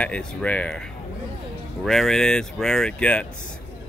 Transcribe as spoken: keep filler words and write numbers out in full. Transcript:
That is rare. Rare it is, rare it gets.